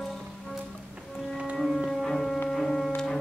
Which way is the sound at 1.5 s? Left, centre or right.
Centre.